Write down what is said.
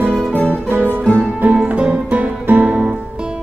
(no speech)